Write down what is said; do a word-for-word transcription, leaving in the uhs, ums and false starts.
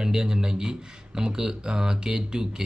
വേണ്ടിയെന്നുണ്ടെങ്കിൽ നമുക്ക് K two K.